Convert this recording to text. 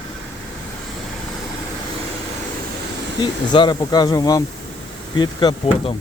І зараз покажу вам під капотом.